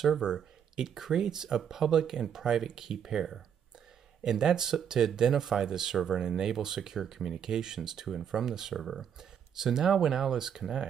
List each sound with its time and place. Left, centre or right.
0.2 s speech: centre
8.7 s speech: centre